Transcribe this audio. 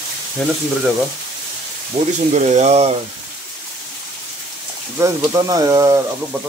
है ना सुंदर जगह, बहुत ही सुंदर है यार। गाइस बताना यार, आप लोग बता।